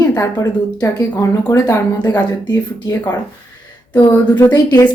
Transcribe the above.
তারপরে দুধটাকে ঘন করে তার মধ্যে গাজর দিয়ে ফুটিয়ে করা। তো দুটোতেই টেস্ট।